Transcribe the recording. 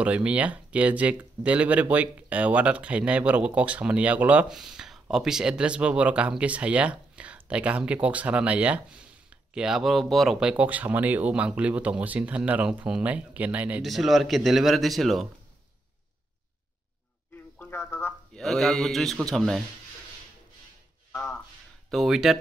Roi maya ke je delivery boy order khainai borok bo kok samani yagulo office address bo borok kaham khe saya tai kaham khe kok sana naiya ke abo borok bai kok samani o mangpili bo tongo chini thani norok phunuknai ke nai nai. দিছিল আর কি, delivery দিছিল? কোন জায়গা দাদা? ওই কালবুজু school সামনে। হ্যাঁ। তো ওইটা।